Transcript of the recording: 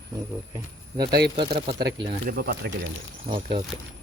Okay. ഇതൊട്ടകം ഇപ്പോൾ എത്ര? 10.5 kilo? ഇതിപ്പോൾ 10.5 കിലോ ഉണ്ട്. Okay okay.